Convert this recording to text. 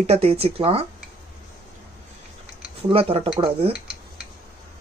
லைட்டாக தேய்ச்சிக்கலாம், ஃபுல்லாக திரட்டக்கூடாது.